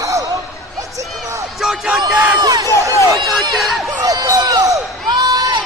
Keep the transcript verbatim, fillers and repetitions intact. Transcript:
George on deck! George on deck!